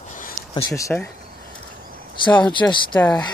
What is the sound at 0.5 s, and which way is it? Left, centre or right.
Speech, centre.